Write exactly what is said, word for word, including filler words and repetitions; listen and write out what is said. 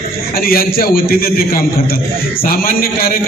आणि यांच्या वतीने ते काम करतात. सामान्य कार्य.